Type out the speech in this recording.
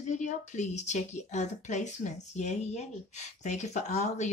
Video, please check your other placements. Yay, yay. Thank you for all the